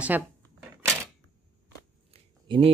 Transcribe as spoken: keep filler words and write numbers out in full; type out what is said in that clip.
Set. Ini.